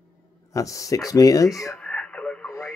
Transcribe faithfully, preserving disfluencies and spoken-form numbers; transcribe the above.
That's six meters.